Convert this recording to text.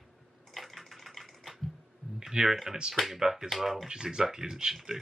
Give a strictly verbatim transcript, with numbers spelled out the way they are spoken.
You can hear it, and it's springing back as well, which is exactly as it should do.